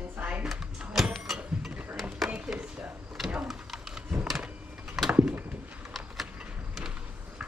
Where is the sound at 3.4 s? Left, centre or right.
Centre.